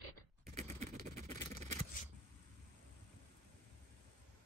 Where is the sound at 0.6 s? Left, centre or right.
Centre.